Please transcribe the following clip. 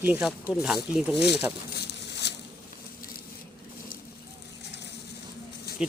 จริงครับก้นถังจริงตรงนี้นะครับ